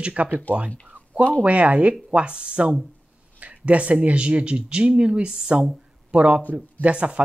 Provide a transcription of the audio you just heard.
De Capricórnio. Qual é a equação dessa energia de diminuição próprio dessa fase?